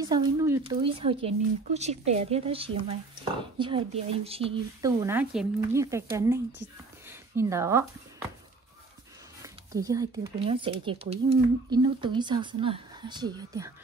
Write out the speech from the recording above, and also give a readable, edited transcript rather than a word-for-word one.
Sau cái nuôi túi sau chị mình cứ chỉ tè thế đó chị mà giờ thì yêu chị tù nó chị như cái này chị nhìn đó chị giờ thì cũng nhớ sẽ chị cũng ít nút túi sau xí nè chị thì.